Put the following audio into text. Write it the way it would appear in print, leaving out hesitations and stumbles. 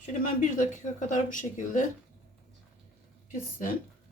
Şöyle ben bir dakika kadar bu şekilde pişsin.